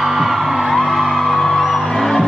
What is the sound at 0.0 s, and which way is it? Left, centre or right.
Music, centre.